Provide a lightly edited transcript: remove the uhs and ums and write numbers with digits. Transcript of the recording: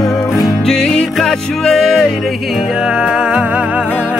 De cachoeira e riacho.